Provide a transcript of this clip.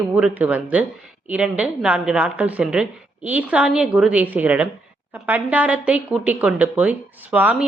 ஊருக்கு வந்து 2-4 நாட்கள் சென்று ஈசான்ய குருதேசிகரிடம் பண்டாரத்தை கூட்டிக் கொண்டு போய் சுவாமி.